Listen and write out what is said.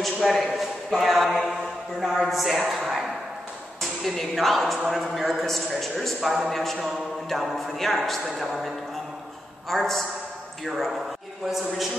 Wedding by Bernard Zackheim. Been acknowledged one of America's treasures by the National Endowment for the Arts, the government Arts Bureau. It was originally